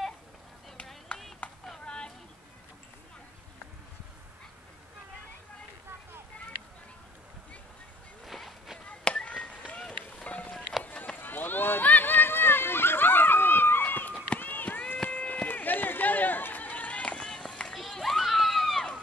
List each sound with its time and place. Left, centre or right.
1.1 s a sound: left
1.9 s vehicle: left
8.3 s a sound: centre
9.0 s a sound: left
9.8 s run: left
11.1 s run: left
13.8 s run: left
17.3 s run: centre
17.7 s children playing: centre